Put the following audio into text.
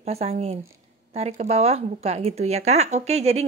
Pasangin. Tarik ke bawah, buka gitu ya Kak. Oke, jadi.